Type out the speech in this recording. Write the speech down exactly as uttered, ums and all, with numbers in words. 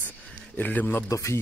اللي منظفين.